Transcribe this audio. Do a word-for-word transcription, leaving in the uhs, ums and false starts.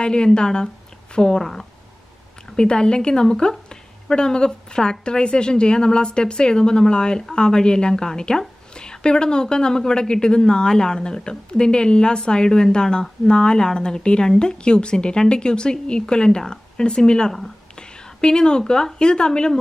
Value എന്താണ്? Four ആണ്. അപ്പോൾ ഇതല്ലെങ്കിൽ നമുക്ക് ഇവിടെ നമുക്ക് ഫാക്ടറൈസേഷൻ ചെയ്യാം. നമ്മൾ ആ സ്റ്റെപ്സ് എഴുതുമ്പോൾ നമ്മൾ ആ ആ വഴിയെല്ലാം കാണിക്കാം. അപ്പോൾ ഇവിടെ നോക്കുക, നമുക്കിവിടെ കിട്ടിയത് നാലാണെന്ന് കിട്ടും. ഇതിന്റെ എല്ലാ സൈഡും എന്താണ്? നാലാണെന്ന് കിട്ടി. ഈ രണ്ട് ക്യൂബ്സിന്റെ രണ്ട് ക്യൂബ്സ് ഈക്വലന്റ് ആണ്, രണ്ട് സിമിലർ ആണ്. അപ്പോൾ ഇനി നോക്കുക, ഇത് തമ്മിൽ.